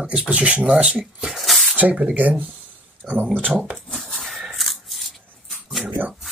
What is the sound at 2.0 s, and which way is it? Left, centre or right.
Speech, right.